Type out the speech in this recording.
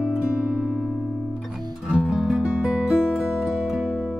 (no speech)